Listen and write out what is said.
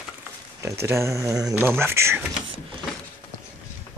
Dun, dun, dun, the moment of truth.